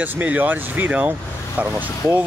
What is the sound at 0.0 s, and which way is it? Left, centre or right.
Speech, right.